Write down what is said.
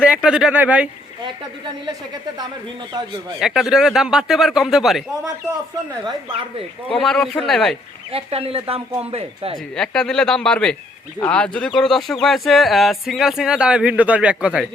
একটা দুটা নাই ভাই? একটা দুটা নিলে সেক্ষেত্রে দামের ভিন্নতা আসবে ভাই। একটা দুটা নিলে দাম বাড়তে পারে, কমতে পারে। কমার তো অপশন নাই ভাই, বাড়বে। কমার অপশন নাই ভাই। একটা নিলে দাম কমবে তাই। জি, একটা নিলে দাম বাড়বে। আর যদি কোনো দর্শক ভাই আছে সিঙ্গেল সিঙ্গেল দামে ভিন্নতা আসবে এক কথায়।